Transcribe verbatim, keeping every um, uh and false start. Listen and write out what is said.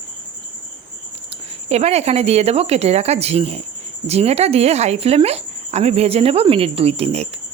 এবার এখানে দিয়ে দেবো কেটে রাখা ঝিঙে। ঝিঙেটা দিয়ে হাই ফ্লেমে আমি ভেজে নেব মিনিট দুই তিনেক।